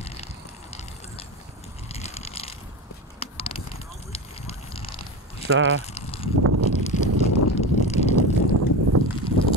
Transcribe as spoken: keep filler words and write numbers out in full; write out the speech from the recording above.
Så.